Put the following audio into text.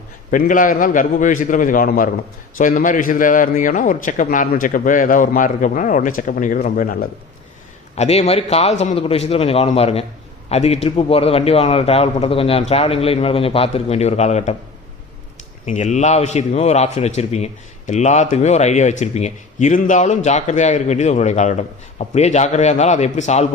பெண்களாக இருந்தால் கர்ப்பப்பை விஷயத்தில் கொஞ்சம் கவனமாக இருக்கணும். ஸோ இந்த மாதிரி விஷயத்தில் ஏதாவது இருந்தீங்கன்னா ஒரு checkup, normal checkup ஏதாவது ஒரு மாதிரி இருக்குது அப்படின்னா உடனே செக்கப் பண்ணிக்கிறது ரொம்ப நல்லது. அதே மாதிரி கால் சம்மந்தப்பட்ட விஷயத்தில் கொஞ்சம் கவனமாக இருங்க. அதிக ட்ரிப்பு போகிறது, வண்டி வாகனம் ட்ராவல் பண்ணுறது, கொஞ்சம் ட்ராவலிங்கில் இனிமேல் கொஞ்சம் பார்த்துருக்க வேண்டிய ஒரு காலகட்டம். நீங்கள் எல்லா விஷயத்துக்குமே ஒரு ஆப்ஷன் வச்சுருப்பீங்க, எல்லாத்துக்குமே ஒரு ஐடியா வச்சுருப்பீங்க. இருந்தாலும் ஜாக்கிரதையாக இருக்க வேண்டியது உங்களுடைய காலகட்டம். அப்படியே ஜாக்கிரதையாக இருந்தாலும் அதை எப்படி சால்வ்